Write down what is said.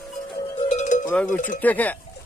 Ulan küçük teke.